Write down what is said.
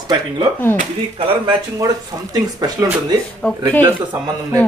Packing లో ఇది colour matching కూడా సంథింగ్ స్పెషల్ ఉంటుంది. రెగ్యులర్ తో సంబంధం.